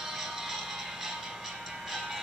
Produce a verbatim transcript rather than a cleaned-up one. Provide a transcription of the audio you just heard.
(no speech)